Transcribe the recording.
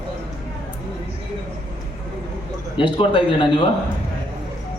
ಎಷ್ಟು ಕೊಡ್ತಾ ಇದ್ದೀರಣ್ಣ ನೀವು?